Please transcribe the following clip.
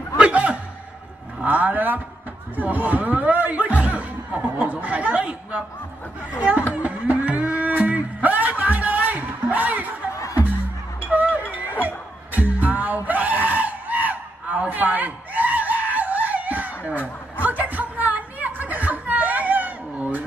มาเลยครับโอ้ยโอ้โหสงสัยเฮ้ยครับ เฮ้ยไปเลยเฮ้ย เอาไป เอาไป เขาจะทำงานเนี่ยเขาจะทำงาน โอ้ย